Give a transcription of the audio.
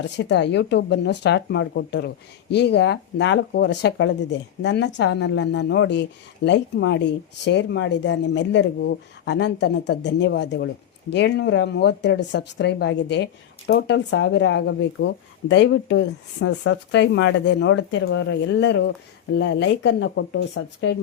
Harshita ಯೂಟ್ಯೂಬನ್ನು start ಮಾಡಿಕೊಟ್ಟರು. ಈಗ 4 ವರ್ಷ ಕಳೆದಿದೆ. ನನ್ನ ಚಾನಲನ್ನು ನೋಡಿ, ಲೈಕ್ ಮಾಡಿ, ಶೇರ್ ಮಾಡಿದ ನಿಮ್ಮೆಲ್ಲರಿಗೂ ಅನಂತ ಅನಂತ ಧನ್ಯವಾದಗಳು. 732 ಸಬ್ಸ್ಕ್ರೈಬ್ ಆಗಿದೆ. ಟೋಟಲ್ 1000 ಆಗಬೇಕು. ದಯವಿಟ್ಟು ಸಬ್ಸ್ಕ್ರೈಬ್ ಮಾಡದೆ ನೋಡುತ್ತಿರುವವರು ಎಲ್ಲರೂ ಲೈಕನ್ನು ಕೊಟ್ಟು ಸಬ್ಸ್ಕ್ರೈಬ್.